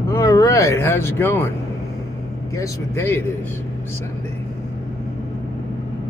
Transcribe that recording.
All right, how's it going? Guess what day it is? Sunday.